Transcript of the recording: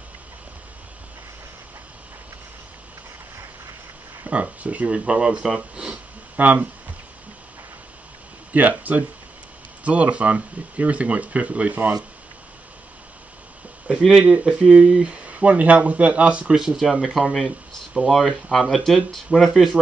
Oh, it's actually working quite well this time. Yeah, so it's a lot of fun. Everything works perfectly fine. If you want any help with that, ask the questions down in the comments below. I did, when I first